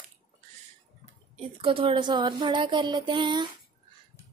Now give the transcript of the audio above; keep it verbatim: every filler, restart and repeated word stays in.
इसको थोड़ा सा और बड़ा कर लेते हैं।